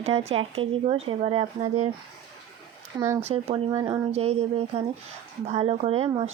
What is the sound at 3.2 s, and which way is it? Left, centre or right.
Speech, right.